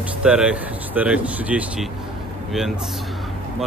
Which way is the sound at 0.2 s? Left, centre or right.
Centre.